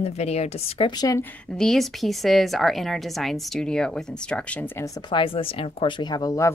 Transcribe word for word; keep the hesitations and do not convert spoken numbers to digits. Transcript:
The video description. These pieces are in our design studio with instructions and a supplies list, and of course we have a lovely